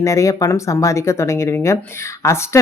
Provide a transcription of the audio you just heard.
நிறைய பணம் சம்பாதிக்க தொடங்கிடுவீங்க. அஷ்ட